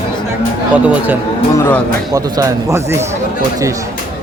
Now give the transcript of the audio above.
কত বলছেন? 15,000। কত চান? 25। 25।